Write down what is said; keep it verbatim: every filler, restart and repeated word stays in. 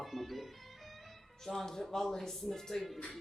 Bakmadı. Şu an vallahi sınıfta.